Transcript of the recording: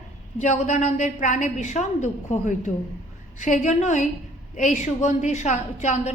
জগদানন্দের প্রাণে ভীষণ দুঃখ হইত। সেই জন্যই এই সুগন্ধি চন্দন।